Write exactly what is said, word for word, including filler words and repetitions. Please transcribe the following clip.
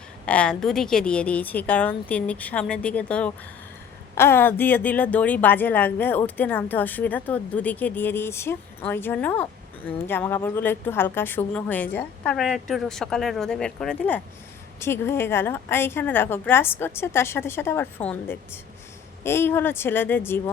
দুদিকে দিয়ে দিয়েছি, কারণ তিন দিক সামনের দিকে তো দিয়ে দিলে দড়ি বাজে লাগবে, উঠতে নামতে অসুবিধা, তো দুদিকে দিয়ে দিয়েছি। ওই জন্য জামা কাপড়গুলো একটু হালকা শুকনো হয়ে যায়, তারপরে একটু সকালে রোদে বের করে দিলে ঠিক হয়ে গেল। আর এখানে দেখো ব্রাশ করছে, তার সাথে সাথে আবার ফোন দেখছে। এই হলো ছেলেদের জীবন।